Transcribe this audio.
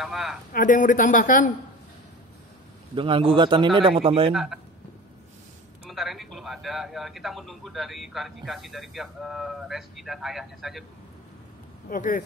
Ada yang mau ditambahkan? Dengan gugatan ini ada mau tambahin? Sementara ini belum ada. Ya, kita menunggu dari klarifikasi dari pihak Reski dan ayahnya saja dulu. Oke.